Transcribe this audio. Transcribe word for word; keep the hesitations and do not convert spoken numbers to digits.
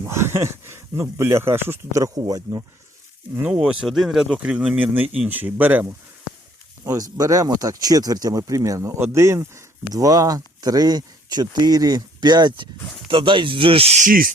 Ну, бляха, а що ж тут рахувати? Ну, ну ось один рядок рівномірний, інший. Беремо. Ось беремо так четвертями примерно. Один, два, три, чотири, п'ять, та дай же шість.